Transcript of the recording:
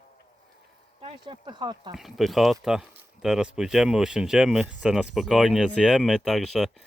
Także pychota. Pychota. Teraz pójdziemy, usiądziemy, na spokojnie zjemy, także.